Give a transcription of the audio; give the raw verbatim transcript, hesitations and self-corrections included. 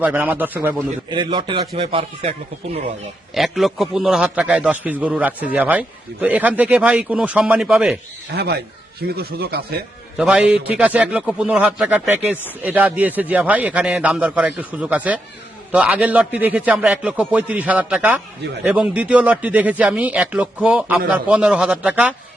পারবেন আমার দর্শক ভাই বন্ধুদের? এর লটে রাখছি ভাই পার পিসে এক লক্ষ পনেরো হাজার। এক লক্ষ পনেরো হাজার টাকায় দশ পিস গরু রাখছে জিয়া ভাই। তো এখান থেকে ভাই কোনো সম্মানই পাবে? হ্যাঁ ভাই, সীমিত সুযোগ আছে। তো ভাই ঠিক আছে, এক লক্ষ পনেরো হাজার টাকার প্যাকেজ এটা দিয়েছে জিয়া ভাই, এখানে দাম দর করার একটু সুযোগ আছে। তো আগের লটটি দেখেছি আমরা এক লক্ষ পঁয়ত্রিশ হাজার টাকা জি ভাই। এবং দ্বিতীয় লটটি দেখেছি আমি এক লক্ষ আপনার পনেরো হাজার টাকা।